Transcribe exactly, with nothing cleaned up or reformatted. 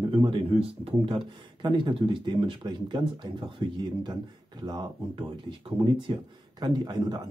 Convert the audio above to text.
Immer den höchsten Punkt hat, kann ich natürlich dementsprechend ganz einfach für jeden dann klar und deutlich kommunizieren. Kann die ein oder andere